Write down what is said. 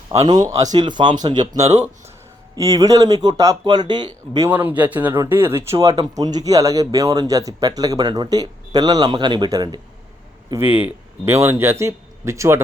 అను Aseel forms అని చెప్తున్నారు. ఈ వీడియోలో మీకు టాప్ క్వాలిటీ భీమవరం జాతి చెందినటువంటి రిచ్వాటం పుంజుకి అలాగే భీమవరం జాతి పెట్టలకి పడినటువంటి పిల్లల్ని అమ్మకానికి పెట్టారండి. ఇవి భీమవరం జాతి రిచ్వాటం.